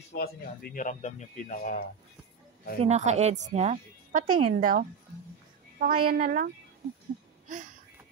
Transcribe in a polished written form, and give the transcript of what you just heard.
Po kasi niya, hindi niyo ramdam yung pinaka Pinaka-edge niya. Patingin daw. Baka yan na lang.